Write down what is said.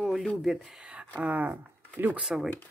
Любит люксовый.